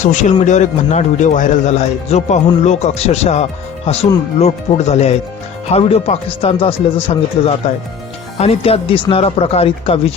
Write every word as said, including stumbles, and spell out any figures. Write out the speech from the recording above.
Social मीडियावर एक भन्नाट व्हिडिओ व्हायरल झाला आहे, जो पाहून लोक अक्षरशः हसून लोटपोट झाले आहेत. हा व्हिडिओ पाकिस्तानचा असल्याचं सांगितलं जात आहे आणि त्यात दिसणारा प्रकार इतका विचित्र.